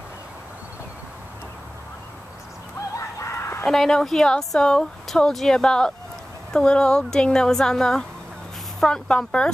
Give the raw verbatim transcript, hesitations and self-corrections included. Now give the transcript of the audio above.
And I know he also told you about the little ding that was on the front bumper.